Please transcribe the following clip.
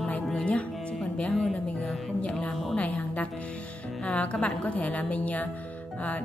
Này mọi người nhé, chứ còn bé hơn là mình không nhận làm mẫu này, hàng đặt. Các bạn có thể là mình.